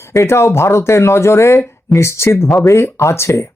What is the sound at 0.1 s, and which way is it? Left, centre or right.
Speech, left.